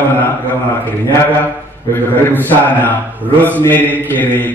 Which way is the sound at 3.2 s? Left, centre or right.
Right.